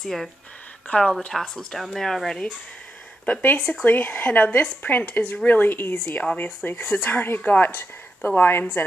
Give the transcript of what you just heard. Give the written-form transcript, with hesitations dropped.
See, I've cut all the tassels down there already. But basically, and now this print is really easy, obviously, because it's already got the lines in